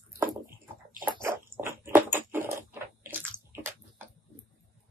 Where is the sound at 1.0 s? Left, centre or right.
Centre.